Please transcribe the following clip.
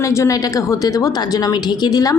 জন্য এটাকে হতে দেবো, তার জন্য আমি ঢেকে দিলাম।